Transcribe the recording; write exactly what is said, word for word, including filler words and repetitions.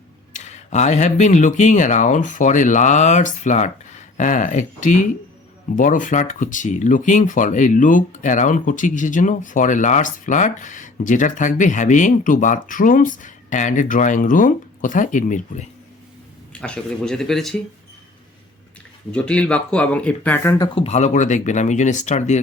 I have been looking around for a large flat. হ্যাঁ, একটি বড় ফ্ল্যাট খুঁজছি। লুকিং ফর, এই লুক অ্যারাউন্ড করছি কিসের জন্য? For a large flat, যেটার থাকবে having two bathrooms and a drawing room. কোথায়? ইন মিরপুরে। আশা করি বোঝাতে পেরেছি। জটিল বাক্য এবং এই প্যাটার্নটা খুব ভালো করে দেখবেন। আমি এই জন্য স্টার দিয়ে।